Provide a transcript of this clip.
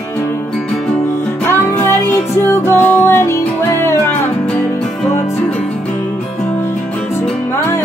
I'm ready to go anywhere. I'm ready for to fade into my